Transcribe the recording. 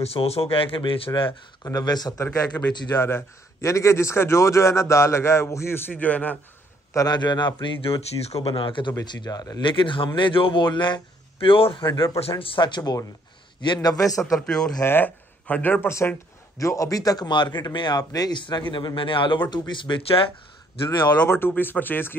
कोई 100-100 कह के बेच रहा है, कोई 90-70 कह के बेची जा रहा है। यानी कि जिसका जो जो है ना दाव लगा है, वही उसी जो है ना तरह जो है ना अपनी जो चीज़ को बना के तो बेची जा रहा है। लेकिन हमने जो बोलना है, प्योर 100% सच बोलना है। ये 90-70 प्योर है 100%, जो अभी तक मार्केट में आपने इस तरह की 90, मैंने all over to piece बेचा है, जिन्होंने all over to piece purchase किया।